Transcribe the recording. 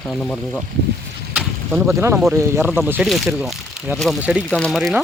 அந்த மருந்து தான். வந்து பார்த்திங்கன்னா நம்ம ஒரு 250 செடி வச்சுருக்கிறோம். 250 செடிக்கு தகுந்த மாதிரினா.